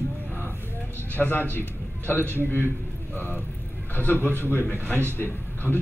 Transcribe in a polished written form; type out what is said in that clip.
ཆ་ཚང་ཅིག་ཁྲ་ལ་ཕྲན་བུ་ག་ཚོད་འགོ་ཚུགས་ཀྱི་ཡོད་མེད་གང་ཡིན་ཞིག་དེ་གང་ཐུབ།